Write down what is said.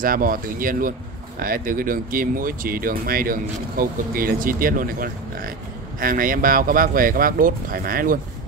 Da bò tự nhiên luôn. Đấy, từ cái đường kim mũi chỉ, đường may, đường khâu cực kỳ là chi tiết luôn này các bác này. Đấy. Hàng này em bao các bác về các bác đốt thoải mái luôn.